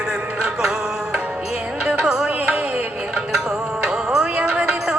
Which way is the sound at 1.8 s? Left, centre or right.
Right.